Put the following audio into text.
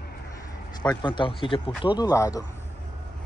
Você pode plantar orquídea por todo lado.